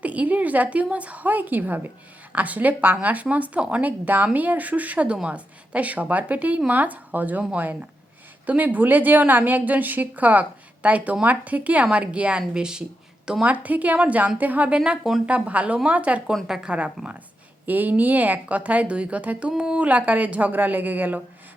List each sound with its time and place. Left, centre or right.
0.0 s speech: right
13.4 s speech: right
19.8 s speech: right